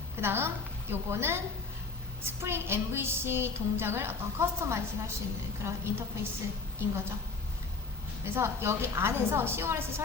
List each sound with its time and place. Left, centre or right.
0.2 s a woman's voice: right
8.2 s a woman's voice: right